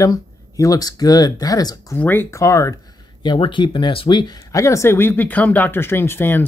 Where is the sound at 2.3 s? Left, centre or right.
Left.